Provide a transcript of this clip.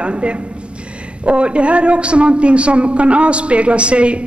Och det här är också någonting som kan avspegla sig.